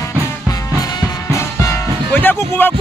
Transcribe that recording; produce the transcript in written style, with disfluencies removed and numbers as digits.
Bwe nja kukuba.